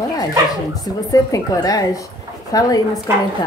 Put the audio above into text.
Coragem, gente. Se você tem coragem, fala aí nos comentários.